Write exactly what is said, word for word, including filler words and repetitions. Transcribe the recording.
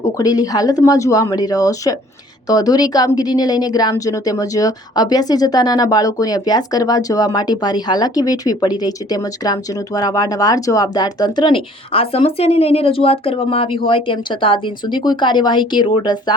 ઉખડેલી હાલતમાં જોવા મળી રહ્યો છે. તો અધૂરી કામગીરીને લઈને ગ્રામજનો તેમજ અભ્યાસે જતા નાના બાળકોને અભ્યાસ કરવા જવા માટે ભારે હાલાકી વેઠવી પડી રહી છે. તેમજ ગ્રામજનો દ્વારા વારંવાર જવાબદાર તંત્રને આ સમસ્યાને લઈને રજૂઆત કરવામાં આવી હોય તેમ છતાં આ દિન સુધી કોઈ કાર્યવાહી કે રોડ રસ્તા.